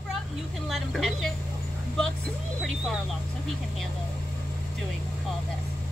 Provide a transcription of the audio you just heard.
You can let him catch it. Buck's pretty far along, so he can handle doing all this.